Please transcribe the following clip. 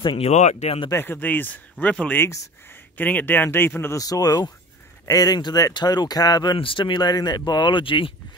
Thing you like down the back of these Ripperlegs, getting it down deep into the soil, adding to that total carbon, stimulating that biology.